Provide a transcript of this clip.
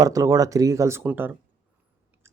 భర్తలు కూడా తిరిగి కలుసుకుంటారు.